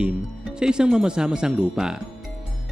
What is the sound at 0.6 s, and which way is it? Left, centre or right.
Speech, right.